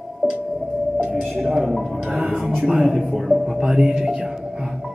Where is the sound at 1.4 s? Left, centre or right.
Centre.